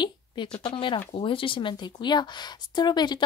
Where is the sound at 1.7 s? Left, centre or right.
Left.